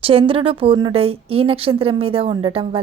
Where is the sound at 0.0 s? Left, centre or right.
Right.